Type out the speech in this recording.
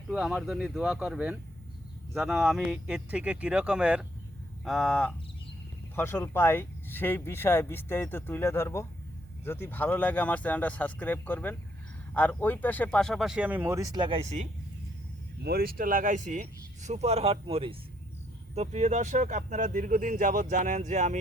একটু আমার জন্য দোয়া করবেন যেন আমি এর থেকে কীরকমের ফসল পাই সেই বিষয়ে বিস্তারিত তুলে ধরব। যদি ভালো লাগে আমার চ্যানেলটা সাবস্ক্রাইব করবেন। আর ওই পাশে পাশাপাশি আমি মরিচ লাগাইছি, মরিচটা লাগাইছি সুপার হট মরিচ। তো প্রিয় দর্শক, আপনারা দীর্ঘদিন যাবৎ জানেন যে আমি